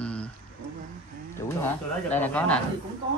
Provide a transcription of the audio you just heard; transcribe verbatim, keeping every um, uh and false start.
Ừ. Chuỗi hả? Đây là có nè.